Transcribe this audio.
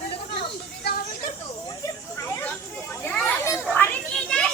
ঘরে নিয়ে।